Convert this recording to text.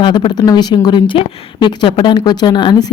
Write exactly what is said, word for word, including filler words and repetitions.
బాధపడుతున్న విషయం గురించి మీకు చెప్పడానికి వచ్చాను అని.